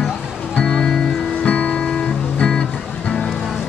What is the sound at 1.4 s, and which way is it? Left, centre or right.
Music, left.